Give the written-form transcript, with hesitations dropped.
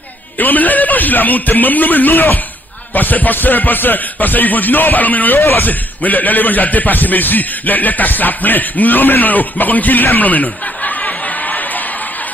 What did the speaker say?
E mwen menm lè levanjil la monte, mwen m nonmen non yo. Pastè, pastè, pastè, pastè Yvon di non, pa nonmen non yo, paske men lè levanjil la depase mezi, lè tas la plen, m nonmen non yo, m pa konn ki lè m nonmen non yo.